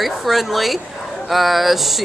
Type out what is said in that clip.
Very friendly. She